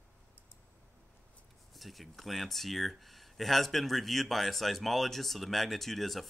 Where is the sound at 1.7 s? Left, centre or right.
Centre.